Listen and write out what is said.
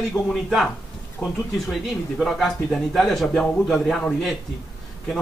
Di comunità, con tutti i suoi limiti, però caspita, in Italia ci abbiamo avuto Adriano Olivetti, che